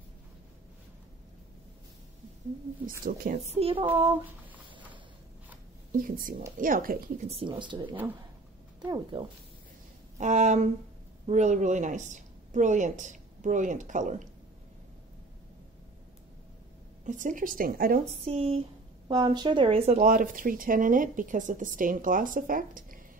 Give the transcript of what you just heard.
You still can't see it all. You can see more. Yeah, okay, you can see most of it now. There we go. Really, really nice. Brilliant, brilliant color. It's interesting. I don't see, well, I'm sure there is a lot of 310 in it because of the stained glass effect.